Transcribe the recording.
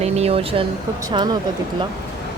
आणि नियोजन खूप छान होतं तिथलं.